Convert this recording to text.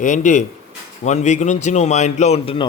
ఏంటి 1 వీక్ నుంచి నువ్వు మా ఇంట్లో ఉంటున్నావు.